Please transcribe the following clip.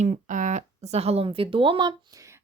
Загалом відома.